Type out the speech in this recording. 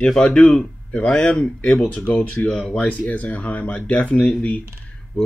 If I am able to go to YCS Anaheim, I definitely will.